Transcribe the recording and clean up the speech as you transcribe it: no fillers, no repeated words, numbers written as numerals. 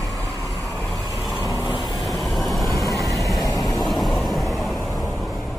(no speech)